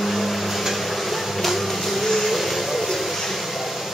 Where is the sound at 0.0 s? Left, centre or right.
Centre.